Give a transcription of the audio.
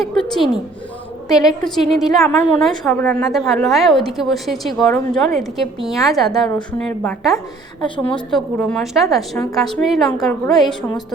একটু চিনি, তেলে একটু চিনি দিলে আমার মনে হয় সব রান্নাতে ভালো হয়। ওইদিকে বসিয়েছি গরম জল, এদিকে পেঁয়াজ, আদা, রসুনের বাটা আর সমস্ত গুঁড়ো মশলা, তার সঙ্গে কাশ্মীরি লঙ্কার গুঁড়ো, এই সমস্ত।